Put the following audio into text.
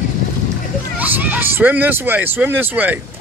Swim this way, swim this way.